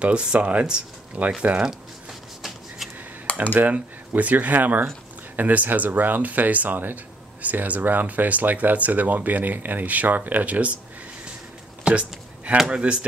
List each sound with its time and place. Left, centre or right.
0.0 s speech: centre
3.5 s speech: right
11.8 s a sound: right
12.5 s speech: centre